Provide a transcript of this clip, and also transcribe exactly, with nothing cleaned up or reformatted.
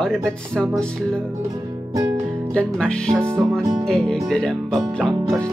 Arbetsamma slör. Den Merca som han ägde, den var blankast.